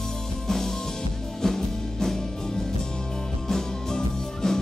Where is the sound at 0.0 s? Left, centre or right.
Centre.